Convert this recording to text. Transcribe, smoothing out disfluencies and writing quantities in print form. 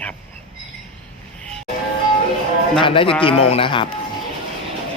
ครับ ทานได้ถึงกี่โมงนะครับ